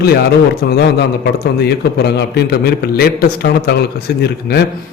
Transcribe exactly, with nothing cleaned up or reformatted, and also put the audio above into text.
யாரோ ஒருத்தவங்க தான் வந்து அந்த படத்தை வந்து இயக்க போகிறாங்க அப்படின்ற மாதிரி இப்போ லேட்டஸ்ட்டான தகவல் கசிஞ்சிருக்குங்க.